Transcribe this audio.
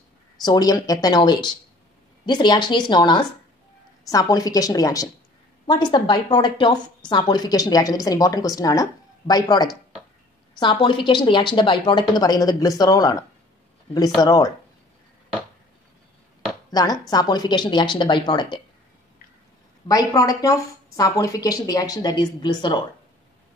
Sodium ethanoate. This reaction is known as saponification reaction. What is the by product of saponification reaction? It is an important question ആണ്. By product, saponification റിയാക്ഷന്റെ by product എന്ന് പറയുന്നത് glycerol ആണ്. Glycerol, ഇതാണ് saponification റിയാക്ഷന്റെ by product. By product of saponification reaction, that is glycerol.